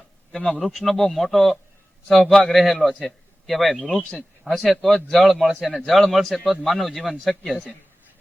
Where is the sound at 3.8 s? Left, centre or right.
Centre.